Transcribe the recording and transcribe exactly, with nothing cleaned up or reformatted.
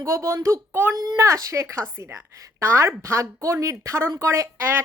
বঙ্গবন্ধু কন্যা শেখ হাসিনা, তার ভাগ্য নির্ধারণ করে এক।